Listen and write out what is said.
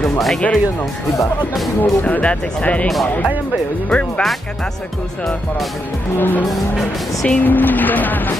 Dumaan. Pero yun, no, iba. So that's exciting. Ayan ba yun? We're back at Asakusa. Same banana.